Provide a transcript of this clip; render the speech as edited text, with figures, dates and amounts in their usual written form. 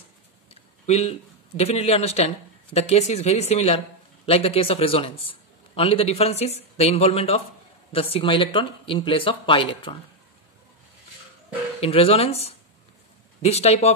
We'll definitely understand the case is very similar like the case of resonance. Only the difference is the involvement of the sigma electron in place of pi electron. In resonance, this type of